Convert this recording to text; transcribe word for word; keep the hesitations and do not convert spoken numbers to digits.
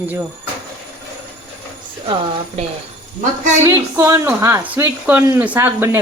જો અ, આપણે સ્વીટ કોર્નનું, હા, સ્વીટ કોર્નનું શાક બને.